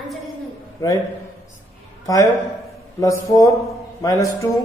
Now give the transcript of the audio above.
Answer is 9. Right. 5 plus 4 minus 2.